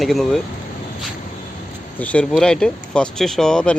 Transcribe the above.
കാണിക്കുന്നത്. Thrissur പൂരമായിട്ട് first show തന്നെ.